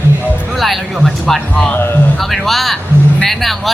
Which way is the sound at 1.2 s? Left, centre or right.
Centre.